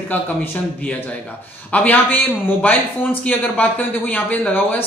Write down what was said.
का कमीशन दिया जाएगा। अब यहाँ पे मोबाइल फोन्स की अगर बात करें, देखो यहाँ पे लगा हुआ है।